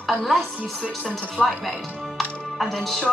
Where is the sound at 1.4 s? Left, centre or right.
Left.